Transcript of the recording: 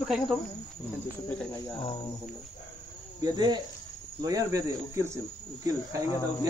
Ka·enga to? Saint Joseph ka·enga ia. Biade lawyer, biade ukilchim, ukil ka·enga da·o bia.